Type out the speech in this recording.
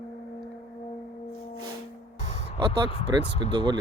А так, в принципі, доволі.